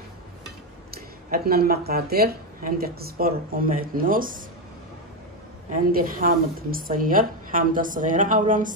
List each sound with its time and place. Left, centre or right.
1.3 s speech: right
5.7 s speech: right